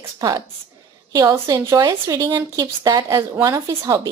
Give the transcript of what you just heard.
Experts. He also enjoys reading and keeps that as one of his hobbies.